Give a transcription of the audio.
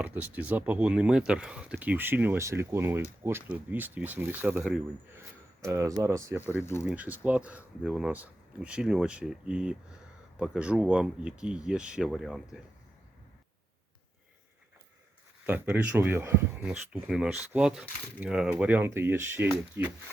Вартості за погонний метр такий ущільнювач силіконовий коштує 280 гривень. Зараз я перейду в інший склад, де у нас ущільнювачі, і покажу вам, які є ще варіанти. Так, перейшов я в наступний наш склад. Варіанти є ще, які.